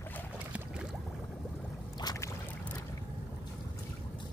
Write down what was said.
(no speech)